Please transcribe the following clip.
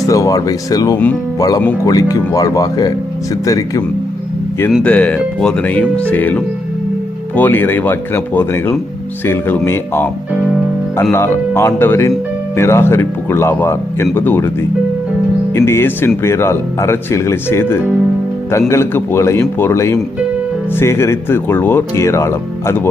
கிறிஸ்தவ வாழ்வை செல்வமும் வளமும் கொளிக்கும் வாழ்வாக சித்தரிக்கும் எந்த போதனையும் செயலும் போலி இறைவாக்கின போதனைகளும் செயல்களுமே ஆம். அன்னார் ஆண்டவரின் நிராகரிப்புக்குள்ளாவார் என்பது உறுதி. இன்று இயேசுவின் பெயரால் அறச்செயல்களை செய்து தங்களுக்கு புகழையும் பொருளையும் சேகரித்து கொள்வோர் ஏராளம். அதுபோல.